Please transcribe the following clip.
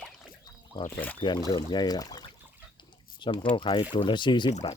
พอแต่เพียนเริ่มใหญ่แล้ว ซ้ำเขาขายตัวละ 40 บาท